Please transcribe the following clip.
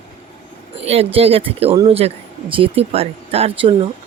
এক জায়গা থেকে অন্য জায়গায় যেতে পারে, তার জন্য।